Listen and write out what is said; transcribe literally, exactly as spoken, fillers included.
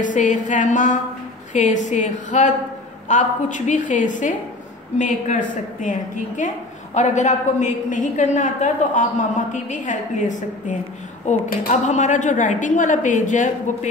से खैमा, खे से ख़त, आप कुछ भी खे से मेक कर सकते हैं, ठीक है। और अगर आपको मेक नहीं करना आता तो आप मामा की भी हेल्प ले सकते हैं। ओके, अब हमारा जो राइटिंग वाला पेज है वो।